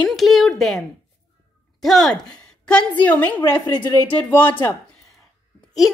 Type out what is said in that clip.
Include them. Third, consuming refrigerated water. In